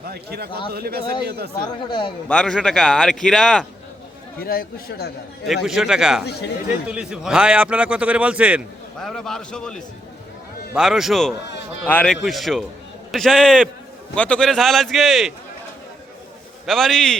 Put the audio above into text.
1200 টাকা। আর ক্ষীরা? ক্ষীরা 2100 টাকা। 2100 টাকা। ভাই, আপনারা কত করে বলছেন? আমরা 1200 বলেছি। 1200 আর 2100। সাহেব, কত করে ঝাল আজকে ব্যাপারী?